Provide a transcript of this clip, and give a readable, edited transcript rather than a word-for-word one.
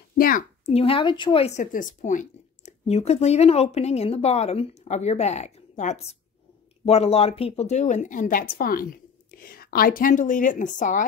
Now, you have a choice at this point. You could leave an opening in the bottom of your bag. That's what a lot of people do, and that's fine. I tend to leave it in the side.